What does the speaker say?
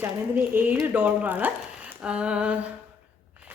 ആണ്. ഇതിന് $7.